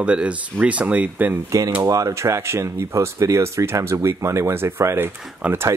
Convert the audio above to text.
That has recently been gaining a lot of traction. You post videos 3 times a week, Monday, Wednesday, Friday, on a tight